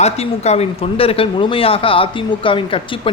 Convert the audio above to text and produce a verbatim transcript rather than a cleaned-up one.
அதிமுகவின் தொண்டர்கள் முழுமையாக அதிமுகவின் கட்சி.